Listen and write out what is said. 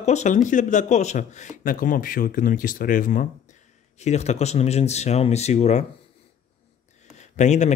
Αλλά είναι 1500. Είναι ακόμα πιο οικονομική στο ρεύμα. 1800 νομίζω είναι της Xiaomi σίγουρα. 50 με